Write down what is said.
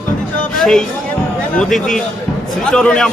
সেই মোদিজির শ্রীচরণে।